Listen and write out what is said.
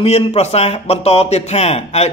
មានប្រសាសន៍បន្តទៀតថា ឯ